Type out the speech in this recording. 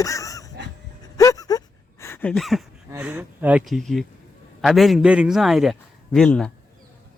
આખી કી આ bearing bearing શું આ રહ્યા વ્હીલના.